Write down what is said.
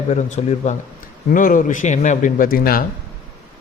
பேர் வந்து சொல்லியிருப்பாங்க. இன்னொரு ஒரு விஷயம் என்ன அப்படின்னு பார்த்தீங்கன்னா,